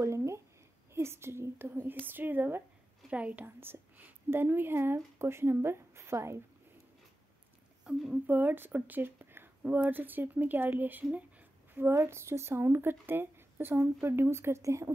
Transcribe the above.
बोलेंगे हिस्ट्री। तो history is our right answer. Then we have question number 5। अब words और चिर्प, वर्ड्स और चिर्प में क्या रिलेशन है? वर्ड्स जो साउंड करते हैं, जो साउंड प्रोड्यूस करते हैं।